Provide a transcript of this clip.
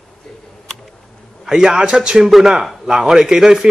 係27寸半啊！嗱，我哋記得。